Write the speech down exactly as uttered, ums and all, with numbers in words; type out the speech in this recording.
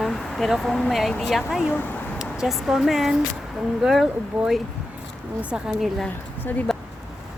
Pero kung may idea kayo, just comment kung girl o boy yung sa kanila. So, di ba?